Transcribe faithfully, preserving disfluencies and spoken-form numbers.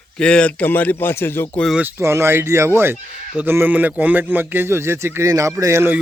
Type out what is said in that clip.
કે તમારી પાસે જો કોઈ વસ્તુ આનો આઈડિયા હોય તો તમે મને કોમેન્ટમાં કહેજો, જેથી કરીને આપણે એનો.